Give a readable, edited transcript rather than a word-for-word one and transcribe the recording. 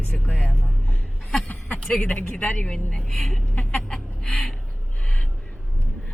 있을 거예요, 아마. 저기 다 기다리고 있네.